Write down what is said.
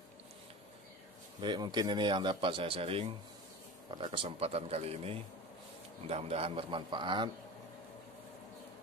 Baik, mungkin ini yang dapat saya sharing pada kesempatan kali ini. Mudah-mudahan bermanfaat.